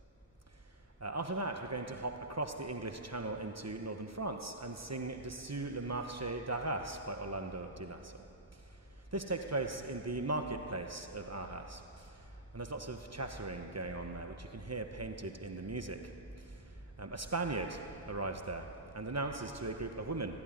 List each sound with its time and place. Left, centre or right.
1.0 s a man's voice: right
17.0 s a man's voice: right